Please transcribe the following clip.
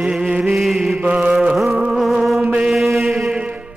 तेरी बाहों में।